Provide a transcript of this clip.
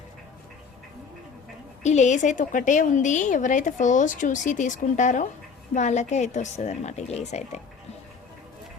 ఈ లేస్ అయితే ఒకటే ఉంది. ఎవరైతే ఫస్ట్ చూసి తీసుకుంటారో వాళ్ళకే అయితే వస్తుంది అనమాట ఈ లేస్ అయితే.